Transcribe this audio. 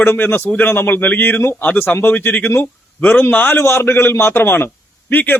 എന്ന സൂചന നമ്മൾ നൽകിയിരുന്നു. അത് സംഭവിച്ചിരിക്കുന്നു. വെറും 4 വാർഡുകളിൽ മാത്രമാണ് വി.കെ.